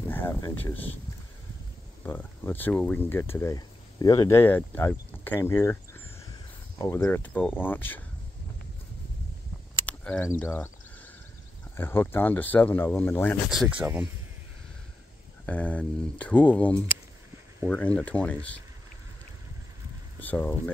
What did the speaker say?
8.5 inches. But let's see what we can get today. The other day I came here over there at the boat launch, and I hooked onto 7 of them and landed 6 of them. And 2 of them were in the 20s. So